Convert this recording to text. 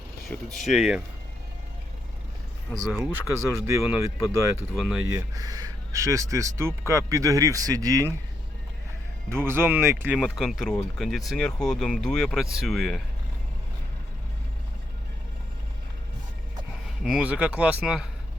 Що тут ще є? Заглушка завжди вона відпадає, тут вона є. Шестиступка, підогрів сидінь, двохзонний клімат-контроль, кондиціонер холодом дує, працює. Музика класна.